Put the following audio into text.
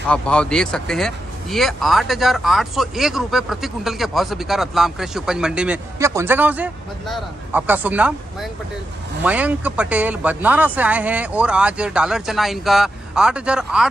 आप भाव देख सकते हैं, ये 8,801 रुपए प्रति क्विंटल के भाव से बिका रतलाम कृषि उपज मंडी में। यह कौन से गांव से? बदनारा। आपका शुभ नाम? मयंक पटेल। मयंक पटेल बदनारा से आए हैं और आज डॉलर चना इनका 8,800।